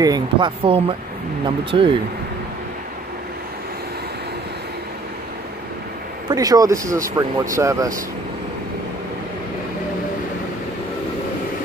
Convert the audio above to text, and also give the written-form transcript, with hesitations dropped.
Platform number 2. Pretty sure this is a Springwood service.